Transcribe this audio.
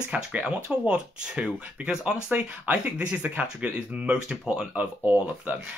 This category, I want to award 2, because honestly, I think this is the category that is the most important of all of them.